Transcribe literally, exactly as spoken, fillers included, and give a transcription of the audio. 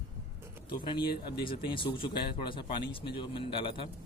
तो फ्रेंड ये अब देख सकते हैं सूख चुका है थोड़ा सा पानी इसमें जो मैंने डाला था।